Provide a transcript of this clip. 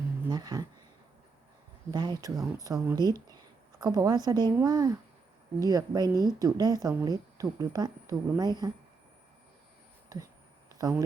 นะคะ ได้2 ลิตรก็บอกว่าแสดงว่าเหยือกใบนี้จุได้2 ลิตร ถูกหรือปะถูกหรือไม่คะ2